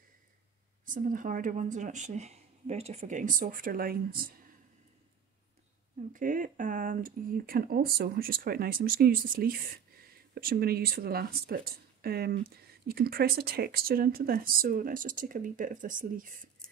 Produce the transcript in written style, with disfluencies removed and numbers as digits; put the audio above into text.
Some of the harder ones are actually better for getting softer lines. Okay, and you can also, which is quite nice, I'm just going to use this leaf, which I'm going to use for the last bit. You can press a texture into this, so let's just take a wee bit of this leaf.